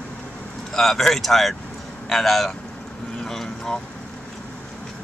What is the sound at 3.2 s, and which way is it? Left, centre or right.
Vehicle, centre.